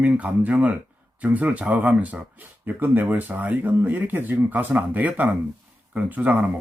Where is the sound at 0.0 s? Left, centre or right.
Centre.